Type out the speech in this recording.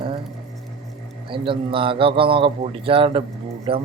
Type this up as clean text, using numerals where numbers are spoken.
അതിന്റെ നഖമൊക്കെ നോക്കാം, പൊടിച്ചാണ്ട് വിടാൻ.